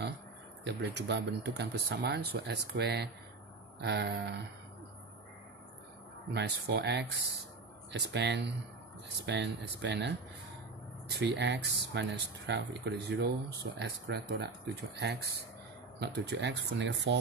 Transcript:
Kita boleh cuba bentukkan persamaan. So x square minus 4x, expand, expand, expand, 3x minus 12 equal to 0. So x square tolak 7x, not 7x, negative 4.